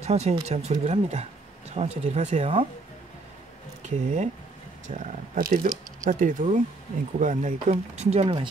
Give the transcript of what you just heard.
천천히 참 조립을 합니다. 천천히 조립하세요. 이렇게. 자, 배터리도 앵꼬가 안 나게끔 충전을 많이.